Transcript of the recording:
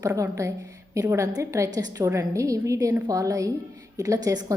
సూపర్గా ఉంటాయి. మీరు కూడా అంతే ట్రై చేసి చూడండి. ఈ వీడియోని ఫాలో అయ్యి ఇట్లా చేసుకొని.